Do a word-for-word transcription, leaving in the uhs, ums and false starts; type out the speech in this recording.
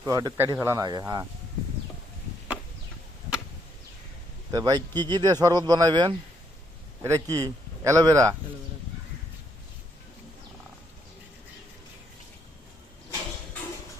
তো হয়তো কাটি ফেলান আগে। হ্যাঁ, তো ভাই কি কি দিয়ে শরবত বানাইবেন? এটা কি aloe vera? Aloe vera.